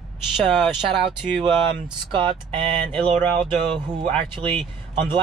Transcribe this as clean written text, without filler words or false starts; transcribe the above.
Shout out to Scott and Eloraldo, who actually on the